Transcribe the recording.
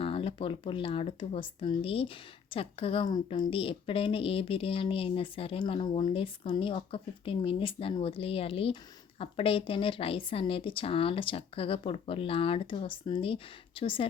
చాలా పొడి పొడిలాడుతూ వస్తుంది, చక్కగా ఉంటుంది. ఎప్పుడైనా ఏ బిర్యానీ అయినా సరే మనం వండేసుకొని ఒక్క 15 మినిట్స్ దాన్ని వదిలేయాలి. అప్పుడైతేనే రైస్ అనేది చాలా చక్కగా పొడి పొడిలాడుతూ వస్తుంది. చూసారు.